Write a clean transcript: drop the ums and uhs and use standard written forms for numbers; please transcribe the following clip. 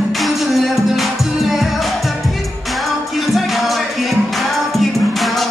To the left, the left, the left. Now kick down, kick down, kick down, kick down.